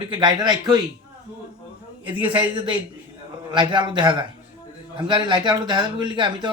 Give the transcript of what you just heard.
গাড়িটা রাখই এদিকে সাইডে লাইটের আলো দেখা যায়। আমি গাড়ি লাইটের আলো দেখা যাবে বলি আমি তো।